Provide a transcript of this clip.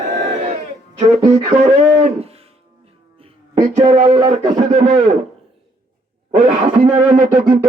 যদি করেন, বিচার আল্লাহর কাছে দেব। ওই হাসিনার মতো কিন্তু।